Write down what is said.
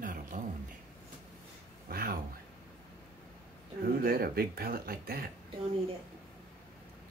Not alone. Wow. Who let a big pellet like that? Don't eat it.